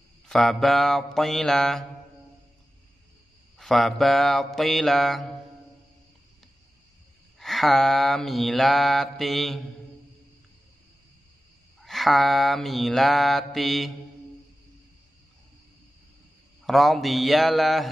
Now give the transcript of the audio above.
Fabatila, fabatila. Hamilati, hamilati. Radiyalaha.